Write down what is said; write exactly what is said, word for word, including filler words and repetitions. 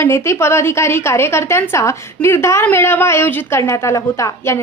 नेते, पदाधिकारी, कार्यकर्त्यांचा निर्धार मेळावा आयोजित करण्यात आला होता. या.